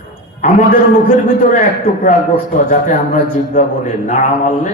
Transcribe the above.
আমাদের মুখের ভিতরে এক টুকরা গোশত, যাকে আমরা জিহ্বা বলি, নাড়া মারলে।